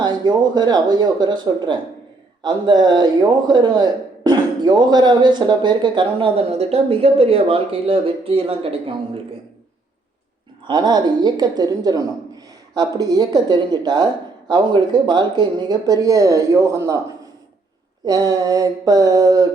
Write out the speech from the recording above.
யோகர் அவயோகரை சொல்கிறேன். அந்த யோகராகவே சில பேருக்கு கருணாதன் வந்துட்டால் மிகப்பெரிய வாழ்க்கையில் வெற்றியெல்லாம் கிடைக்கும் அவங்களுக்கு. ஆனால் அது இயக்க தெரிஞ்சிடணும். அப்படி இயக்க தெரிஞ்சிட்டா அவங்களுக்கு வாழ்க்கை மிகப்பெரிய யோகம்தான். இப்போ.